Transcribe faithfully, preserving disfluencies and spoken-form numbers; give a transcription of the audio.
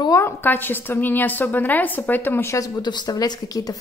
Качество мне не особо нравится, поэтому сейчас буду вставлять какие-то.